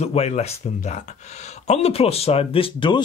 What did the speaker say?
That weigh less than that. On the plus side, this does